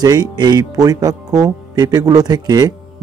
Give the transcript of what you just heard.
এই পরিপক্ক পেঁপেগুলো থেকে।